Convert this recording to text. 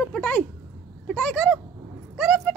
पिटाई पिटाई करो करो।